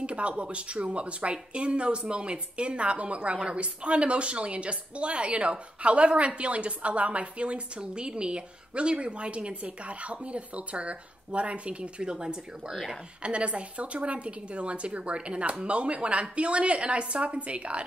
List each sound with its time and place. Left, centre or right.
0.0 s a woman's voice: right
12.0 s speech: right
12.7 s a woman's voice: centre
13.2 s a woman's voice: right